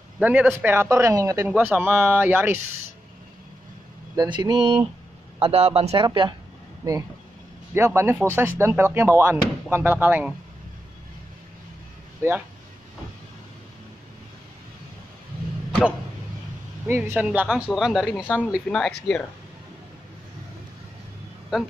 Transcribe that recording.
Dan ini ada separator yang ngingetin gue sama Yaris. Dan di sini ada ban serep ya. Nih, dia bannya full size dan peleknya bawaan, bukan pelek kaleng. Tuh ya. Tuh. Ini desain belakang seluruhan dari Nissan Livina X-Gear. Dan